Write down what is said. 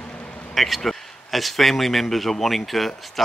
Extra as family members are wanting to start.